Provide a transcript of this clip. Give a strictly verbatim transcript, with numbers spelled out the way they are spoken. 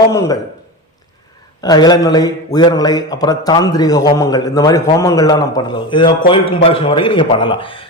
ஹோமங்கள், இளநிலை, உயர்நிலை, அப்புறம் தாந்திரிக ஹோமங்கள், இந்த மாதிரி ஹோமங்கள்லாம் நம்ம பண்ணலாம். இது கோயில் கும்பாபிஷேகம் வரைக்கும் நீங்கள் பண்ணலாம்.